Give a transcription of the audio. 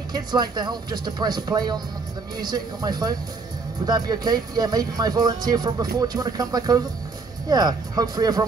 Kids like to help just to press play on the music on my phone? Would that be okay? Yeah, maybe my volunteer from before. Do you want to come back over? Yeah, hopefully everyone.